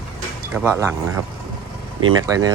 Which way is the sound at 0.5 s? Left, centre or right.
Centre.